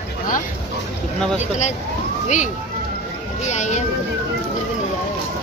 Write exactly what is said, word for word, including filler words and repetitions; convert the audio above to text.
हाँ? कितना बजे तक? कितना अभी अभी आएंगे हम, इधर भी नहीं जाए।